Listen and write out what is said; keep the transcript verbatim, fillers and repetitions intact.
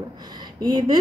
இது.